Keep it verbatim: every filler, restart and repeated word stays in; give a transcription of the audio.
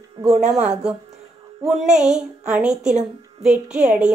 குணமாகும். உன்னை அனைத்திலும் வெற்றி அடையும்.